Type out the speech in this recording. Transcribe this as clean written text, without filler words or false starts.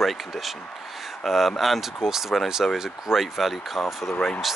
Great condition. And of course the Renault Zoe is a great value car for the range.